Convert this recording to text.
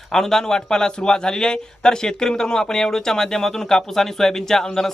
अनुदान वाटपाला सुरुवात झालेली आहे. तर शेतकरी मित्रांनो, आपण या व्हिडिओच्या माध्यमातून कापूस आणि सोयाबीनच्या अनुदान.